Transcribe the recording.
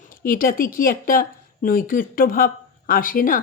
এটাতে কি একটা নৈকট্যভাব আসে না?